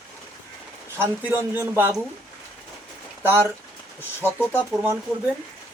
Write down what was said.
শান্তিরঞ্জন বাবু তার সততা প্রমাণ করবেন।